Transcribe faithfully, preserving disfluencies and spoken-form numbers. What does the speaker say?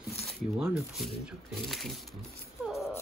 If you want to put it, okay.